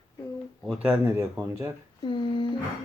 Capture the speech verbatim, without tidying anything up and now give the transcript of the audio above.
Otel nereye konacak? Hmm.